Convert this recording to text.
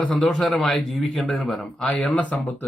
സന്തോഷകരമായി ജീവിക്കേണ്ടതിന് പകരം ആ എണ്ണ സമ്പത്ത്